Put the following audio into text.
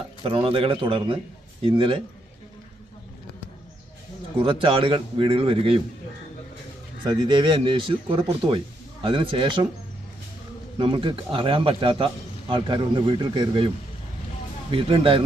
പ്രവണതകളെ തുടർന്ന് ഇന്നലെ കുറച്ചാളുകൾ വീടുകൾ വരികയും സതീദേവിയെ അന്വേഷിച്ച് കുറേ പുറത്തു പോയി. അതിനുശേഷം നമുക്ക് അറിയാൻ പറ്റാത്ത ആൾക്കാർ വന്ന് വീട്ടിൽ കയറുകയും വീട്ടിലുണ്ടായിരുന്ന.